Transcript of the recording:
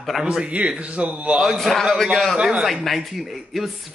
But I It was a year. This is a long time ago. It was like 19. It was.